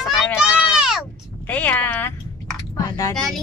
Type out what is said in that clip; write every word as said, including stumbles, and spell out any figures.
Sa camera. Thea. Oh, Daddy.